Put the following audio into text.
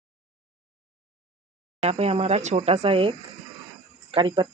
यहाँ पे हमारा छोटा सा एक करी पत्ता।